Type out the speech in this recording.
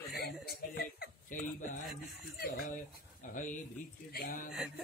সেইবার নিশ্চিত হয়। হয়ে।